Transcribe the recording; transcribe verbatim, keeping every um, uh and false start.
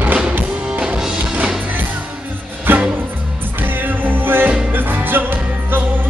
Mister Jones, stay away, Mister Jones, don't.